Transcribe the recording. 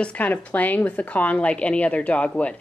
Just kind of playing with the Kong like any other dog would.